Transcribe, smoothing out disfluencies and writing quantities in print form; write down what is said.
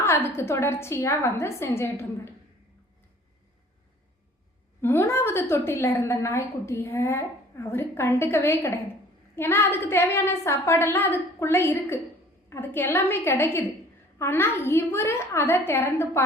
அதுக்கு தொடர்ச்சியாக வந்து செஞ்சுட்டு இருந்தார். மூணாவது தொட்டியில் இருந்த நாய்க்குட்டியை அவர் கண்டுக்கவே கிடையாது. ஏன்னா அதுக்கு தேவையான சாப்பாடெல்லாம் அதுக்குள்ளே இருக்குது, அதுக்கு எல்லாமே கிடைக்குது. ஆனால் இவர் அதை திறந்து.